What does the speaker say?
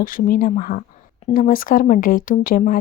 लक्ष्मी नमहा. नमस्कार मंडळी, तुमचे.